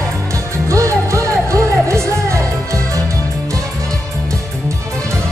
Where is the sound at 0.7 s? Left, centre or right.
Right.